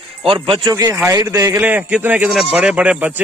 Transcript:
और बच्चों की हाइट देख लें, कितने कितने बड़े बड़े बच्चे।